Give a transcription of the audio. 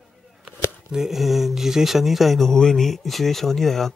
で、自転車2台の上に自転車が2台あっ